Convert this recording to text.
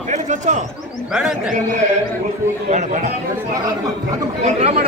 ಯಾಕಂದ್ರೆ ಇವತ್ತು.